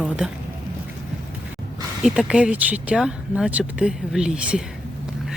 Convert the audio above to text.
І таке відчуття, начебто в лісі.